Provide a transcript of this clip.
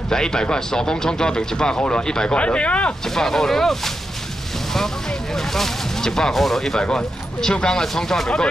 来100块，手工葱抓饼100块了，100块了，100块了，100块了，100块。手工的葱抓饼。